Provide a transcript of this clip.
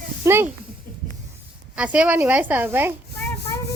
નહીં, આ સેવાની વાયસા ભાઈ.